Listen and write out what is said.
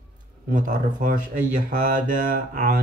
وما تعرفهاش اي حاجة عن.